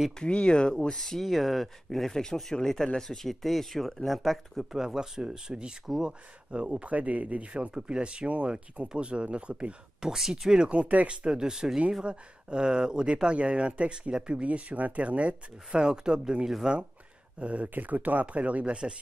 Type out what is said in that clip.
Et puis aussi une réflexion sur l'état de la société et sur l'impact que peut avoir ce discours auprès des différentes populations qui composent notre pays. Pour situer le contexte de ce livre, au départ, il y a eu un texte qu'il a publié sur Internet fin octobre 2020, quelque temps après l'horrible assassinat.